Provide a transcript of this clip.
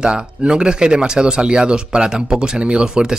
¿No crees que hay demasiados aliados para tan pocos enemigos fuertes?